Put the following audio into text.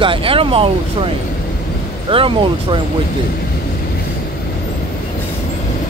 Got intermodal train with it.